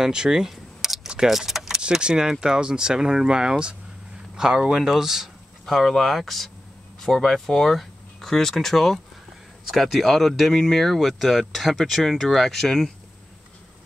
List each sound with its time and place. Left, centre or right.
0.0 s camera: centre
1.0 s keys jangling: centre
1.3 s keys jangling: centre
1.8 s speech: centre